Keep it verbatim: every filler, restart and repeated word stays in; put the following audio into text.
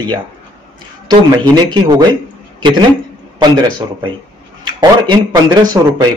लिया तो महीने के हो गए कितने, पंद्रह सौ रुपए। और इन पंद्रह सौ रुपए।